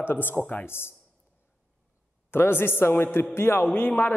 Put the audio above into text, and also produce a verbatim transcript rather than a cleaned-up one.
Mata dos Cocais. Transição entre Piauí e Maranhão.